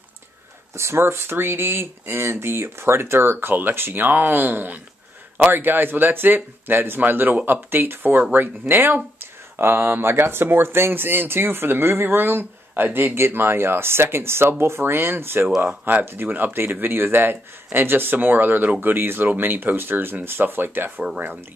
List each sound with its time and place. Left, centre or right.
0.7 s speech: right